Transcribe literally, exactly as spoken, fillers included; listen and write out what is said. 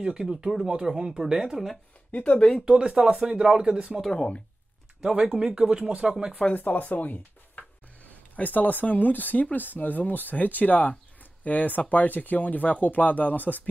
Aqui do tour do motorhome por dentro, né? E também toda a instalação hidráulica desse motorhome. Então vem comigo que eu vou te mostrar como é que faz a instalação aqui. A instalação é muito simples, nós vamos retirar essa parte aqui onde vai acoplar das nossas